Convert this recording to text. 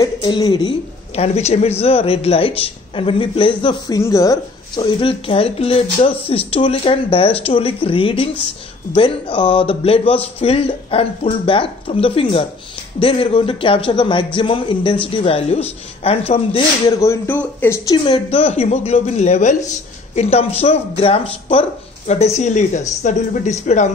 LED and which emits the red light, and when we place the finger, so it will calculate the systolic and diastolic readings when the blood was filled and pulled back from the finger. Then we are going to capture the maximum intensity values, and from there we are going to estimate the hemoglobin levels in terms of grams per deciliters that will be displayed on.